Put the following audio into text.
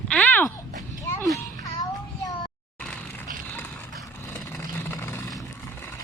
อ้าว เขา